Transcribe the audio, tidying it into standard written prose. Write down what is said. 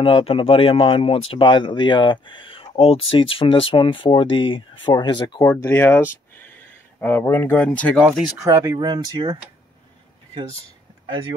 Up, and a buddy of mine wants to buy the old seats from this one for his Accord that he has. We're gonna go ahead and take off these crappy rims here because, as you